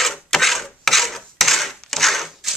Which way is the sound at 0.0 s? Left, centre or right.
Centre.